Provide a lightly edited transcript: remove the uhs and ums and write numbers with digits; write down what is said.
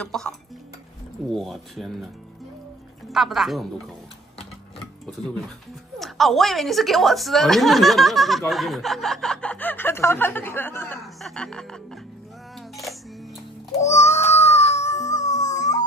不好。我天哪！大不大？这么多糕，我吃这个吧。哦，我以为你是给我吃的。你要吃糕给你。他给他。哇！